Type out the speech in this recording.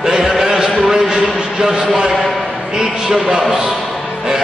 They have aspirations just like each of us.